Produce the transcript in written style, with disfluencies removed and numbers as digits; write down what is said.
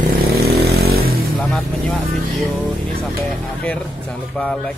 Selamat menyimak video ini sampai akhir. Jangan lupa like.